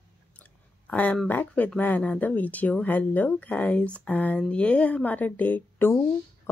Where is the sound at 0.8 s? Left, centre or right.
Left.